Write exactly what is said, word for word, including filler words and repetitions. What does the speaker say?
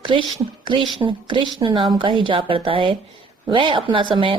कृष्ण कृष्ण कृष्ण नाम का ही जाप करता है, वह अपना समय।